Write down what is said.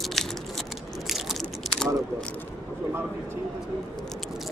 A lot of 15s, I think.